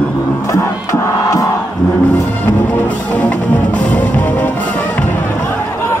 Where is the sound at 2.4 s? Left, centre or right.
Left.